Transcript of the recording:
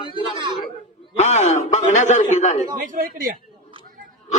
हा, बघण्यासारखी झाली. इकडे या.